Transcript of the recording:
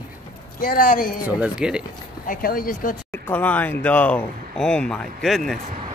Get out of here. So let's get it. Hey, can we just go to Incline though. Oh my goodness.